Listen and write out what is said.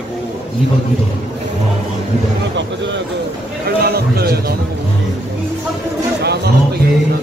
2번, 2번. 2번. 그러니까 아까 전에 그 8만 원대 나누고 4만 원대. 오케이.